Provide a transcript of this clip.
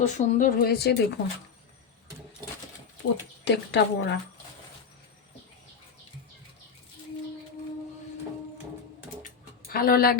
সুন্দর হয়েছে দেখুন প্রত্যেকটা বড়া। ভালো লাগে।